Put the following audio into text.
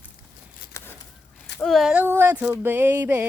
Little, little baby.